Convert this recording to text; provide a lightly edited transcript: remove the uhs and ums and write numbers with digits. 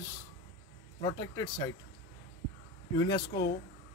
Protected site UNESCO.